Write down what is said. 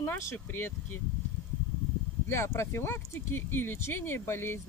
Наши предки для профилактики и лечения болезней.